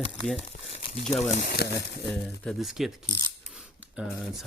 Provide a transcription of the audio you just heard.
Widziałem te dyskietki.